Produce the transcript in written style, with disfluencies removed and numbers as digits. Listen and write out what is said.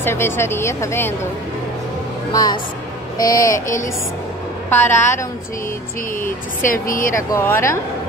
Cervejaria, tá vendo? Mas eles pararam de servir agora.